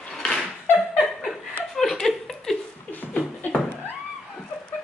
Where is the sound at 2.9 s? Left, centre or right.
Left.